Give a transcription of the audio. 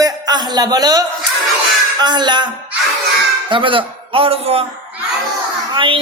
আহলা বলো, আহলা। তারপরে অর্জ। আইন।